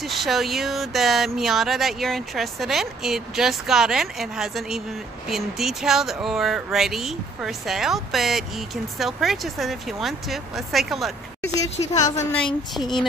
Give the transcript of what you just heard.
To show you the Miata that you're interested in. It just got in. It hasn't even been detailed or ready for sale, but you can still purchase it if you want to. Let's take a look. Here's your 2019